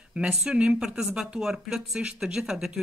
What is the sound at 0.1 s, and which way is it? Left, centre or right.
Speech, centre.